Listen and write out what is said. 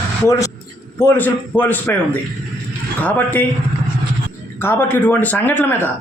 పోలీసుపై ఉంది. కాబట్టి ఇటువంటి సంఘటనల మీద.